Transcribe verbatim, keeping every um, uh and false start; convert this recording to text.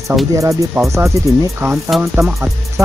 Saudi අරාබිය පවසා සිටින්නේ කාන්තාවන් තම.